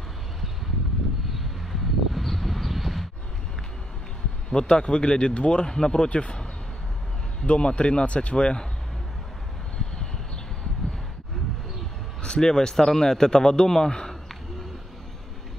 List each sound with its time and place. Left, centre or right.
1.3 s a sound: centre
4.5 s a man's voice: left
7.4 s speech: left
12.4 s a man's voice: left